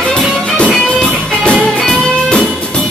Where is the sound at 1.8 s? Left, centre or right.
Centre.